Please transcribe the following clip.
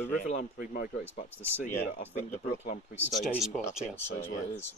The river lamprey migrates back to the sea, but I think the brook lamprey stays put, yeah. Stays where it is.